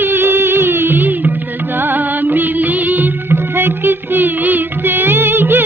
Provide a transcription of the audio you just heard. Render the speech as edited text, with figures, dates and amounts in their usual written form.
सजा मिली है किसी से।